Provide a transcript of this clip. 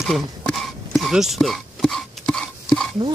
Çıtır çıtır. Bu.